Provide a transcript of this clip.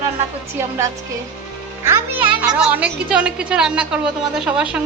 রান্না করছি আমরা আজকে। আমি আরো অনেক কিছু রান্না করবো তোমাদের সবার সঙ্গে।